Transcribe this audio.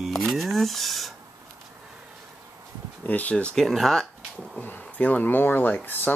It's just getting hot, feeling more like summer.